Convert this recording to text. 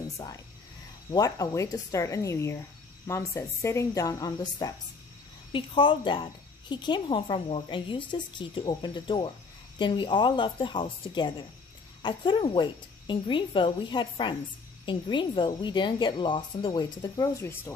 Inside. What a way to start a new year, Mom said, sitting down on the steps. We called Dad. He came home from work and used his key to open the door. Then we all left the house together. I couldn't wait. In Greenville, we had friends. In Greenville, we didn't get lost on the way to the grocery store.